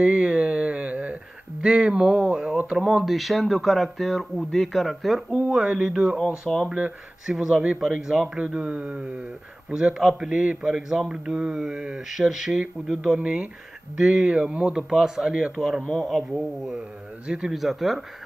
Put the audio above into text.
Des mots, autrement des chaînes de caractères ou des caractères ou les deux ensemble. Si vous avez par exemple vous êtes appelé par exemple de chercher ou de donner des mots de passe aléatoirement à vos utilisateurs.